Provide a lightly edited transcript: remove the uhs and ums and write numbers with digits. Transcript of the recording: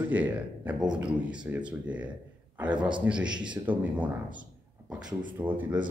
Děje, nebo v druhých se něco děje, ale vlastně řeší se to mimo nás. A pak jsou z toho tyhle